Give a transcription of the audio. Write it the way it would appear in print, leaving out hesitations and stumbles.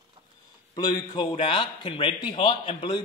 Blue called out, "Can red be hot and blue